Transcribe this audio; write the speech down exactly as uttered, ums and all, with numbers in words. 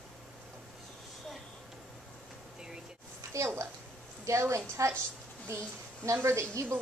Very good. Philip, go and touch the number that you believe.